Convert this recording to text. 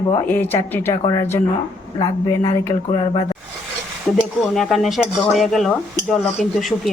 এই চাটনিটা করার জন্য লাগবে নারকেল কুড়ার বাদাম। তো দেখুন এখানে সেদ্ধ হয়ে গেল, জলও কিন্তু শুকিয়ে।